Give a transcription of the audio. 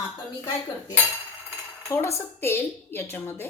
आता मी काय करते, थोडंसं तेल याच्यामध्ये.